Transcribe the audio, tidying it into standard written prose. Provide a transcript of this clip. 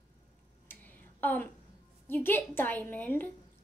You get diamond.